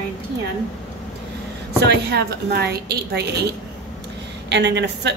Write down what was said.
Pan. So I have my 8x8, and I'm going to